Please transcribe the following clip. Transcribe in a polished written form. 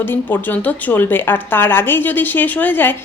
দিন পর্যন্ত চলবে, আর তার আগেই যদি শেষ হয়ে যায়।